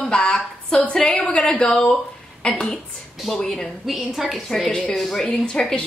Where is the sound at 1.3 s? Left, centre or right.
Left.